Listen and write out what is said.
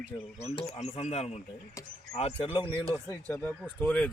చెరువు రెండు అనుసంధానం ఉంటాయి. ఆ చెరువులకు నీళ్ళు వస్తే ఈ చెరువుకు స్టోరేజ్.